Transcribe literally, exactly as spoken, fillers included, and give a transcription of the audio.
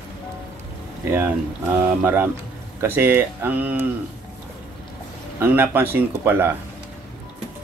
Ayan, uh, maram kasi ang ang napansin ko pala.